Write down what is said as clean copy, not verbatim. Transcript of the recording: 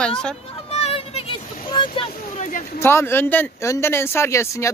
Ensar. Vallahi önüme geçti. Kur'an çarpsın vuracaktım. Tamam, önden Ensar gelsin ya.